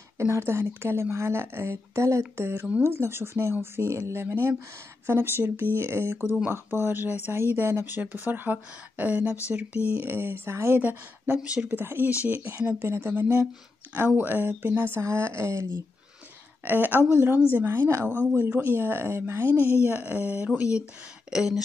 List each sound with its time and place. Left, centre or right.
0.2 s speech: right
10.0 s speech: right
11.4 s speech: centre
11.8 s speech: right
12.8 s speech: right
15.0 s speech: right
16.6 s speech: right
18.2 s speech: centre; by 19.5 s right
19.7 s speech: right; by 21.5 s centre